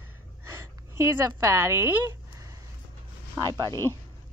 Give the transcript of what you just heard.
He's a fatty. Hi, buddy.